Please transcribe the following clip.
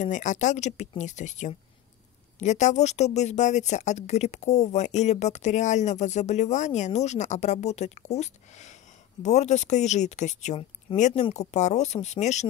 А также пятнистостью. Для того, чтобы избавиться от грибкового или бактериального заболевания, нужно обработать куст бордоской жидкостью, медным купоросом, смешанным.